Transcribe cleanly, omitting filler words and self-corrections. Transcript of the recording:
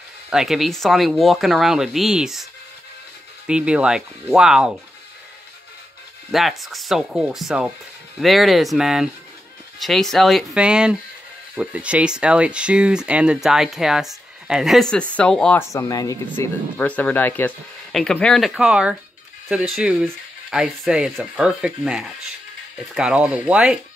Like, if he saw me walking around with these, he'd be like, wow, that's so cool. So, there it is, man. Chase Elliott fan with the Chase Elliott shoes and the diecast. And this is so awesome, man. You can see the first ever diecast. And comparing the car to the shoes, I say it's a perfect match. It's got all the white.